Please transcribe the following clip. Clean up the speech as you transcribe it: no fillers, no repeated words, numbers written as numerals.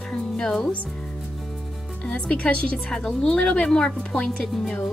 Her nose, and that's because she just has a little bit more of a pointed nose.